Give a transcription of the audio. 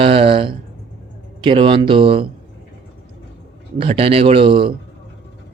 ಕೆಲವೊಂದು ಘಟನೆಗಳು.